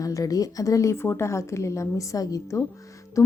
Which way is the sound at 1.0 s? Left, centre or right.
Left.